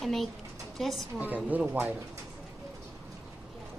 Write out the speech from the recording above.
And make this one Make it a little wider.